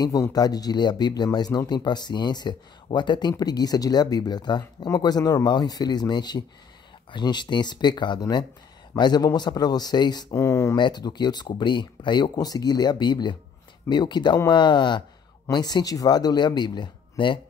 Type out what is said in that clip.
Tem vontade de ler a Bíblia, mas não tem paciência ou até tem preguiça de ler a Bíblia, tá? É uma coisa normal, infelizmente a gente tem esse pecado, né? Mas eu vou mostrar para vocês um método que eu descobri para eu conseguir ler a Bíblia. Meio que dá uma incentivada eu ler a Bíblia, né?